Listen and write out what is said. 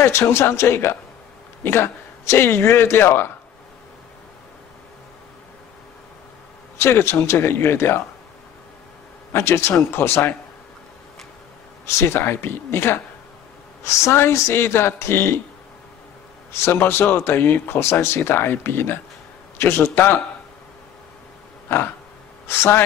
再乘上这个，你看这一约掉啊，这个乘这个约掉，那就乘 cosine theta i b。你看 sin theta t 什么时候等于 cosine theta i b 呢？就是当sin。